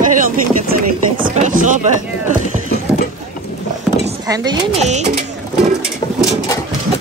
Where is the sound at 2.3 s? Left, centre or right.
Right.